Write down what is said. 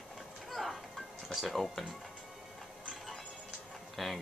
I said open. And